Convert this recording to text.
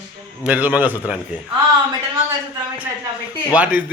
Metal మంగళసూత్రానికి. Metal మంగళసూత్రం ఇట్లా ఇట్లా పెట్టి. What is.